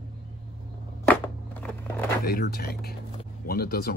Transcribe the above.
Vader tank. One that doesn't